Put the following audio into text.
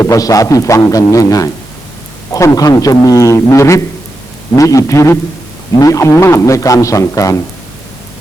ภาษาที่ฟังกันง่ายๆ ค่อนข้างจะมีฤทธิ์ มีอิทธิฤทธิ์มีอำนาจในการสั่งการ